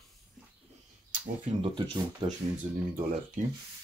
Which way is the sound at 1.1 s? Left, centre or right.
Right.